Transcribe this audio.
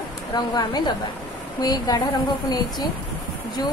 ରଙ୍ଗ ଆମେ ଦେବା। ମୁଁ ଏଇ ଗାଢ଼ା ରଙ୍ଗକୁ ନେଇଛି। ଯେଉଁ।